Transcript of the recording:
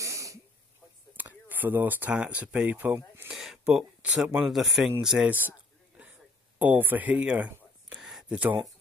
for those types of people. But one of the things is, over here, they don't.